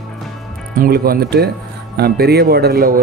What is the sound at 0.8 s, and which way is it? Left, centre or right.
Speech, right.